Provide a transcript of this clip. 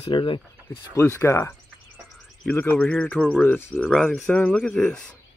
And everything. It's blue sky. You look over here toward where it's the rising sun. Look at this.